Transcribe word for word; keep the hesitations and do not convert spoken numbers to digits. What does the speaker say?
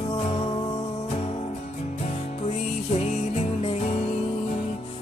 背棄了你。